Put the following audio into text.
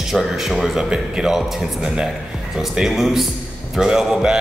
Shrug your shoulders a bit, get all tense in the neck. So stay loose, throw the elbow back.